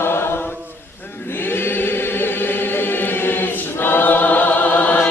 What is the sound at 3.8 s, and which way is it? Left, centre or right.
Choir, left.